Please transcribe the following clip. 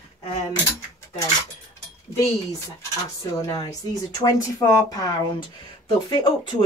Then these are so nice. These are £24. They'll fit up to